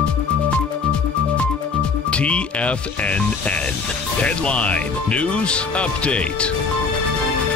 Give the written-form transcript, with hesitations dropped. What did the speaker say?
TFNN. Headline News Update.